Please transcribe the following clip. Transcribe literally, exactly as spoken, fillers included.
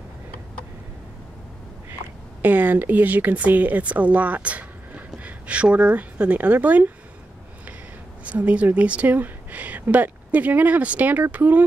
And as you can see, it's a lot shorter than the other blade. So these are these two. But if you're gonna have a standard poodle,